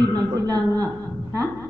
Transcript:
Na sila nga, ha?